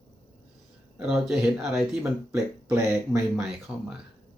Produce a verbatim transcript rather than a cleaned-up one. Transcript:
เราจะเห็นอะไรที่มันแปลกๆใหม่ ๆ เข้ามา